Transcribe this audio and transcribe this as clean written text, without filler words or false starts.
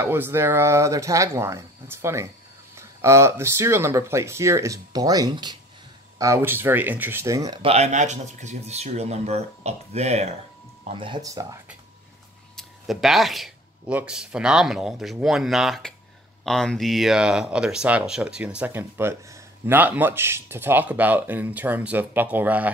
Was their tagline. That's funny. The serial number plate here is blank, which is very interesting, but I imagine that's because you have the serial number up there on the headstock. The back looks phenomenal. There's one knock on the other side. I'll show it to you in a second, but not much to talk about in terms of buckle rash.